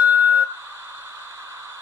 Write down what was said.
(no speech)